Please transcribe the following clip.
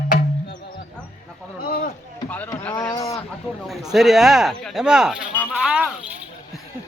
சரியா ஏமா? மாமா.